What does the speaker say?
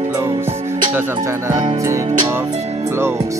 Close, 'cause I'm tryna take off clothes.